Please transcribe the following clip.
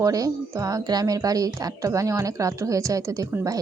পরে। তো গ্রামের বাড়ি 8টা মানে অনেক রাত্র হয়ে যায়। তো দেখুন বাইরে।